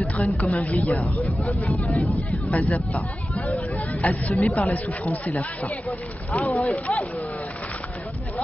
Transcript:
Traîne comme un vieillard, pas à pas, assommé par la souffrance et la faim.